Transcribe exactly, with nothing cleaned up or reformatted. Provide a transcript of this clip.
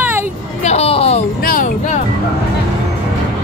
No, no, no.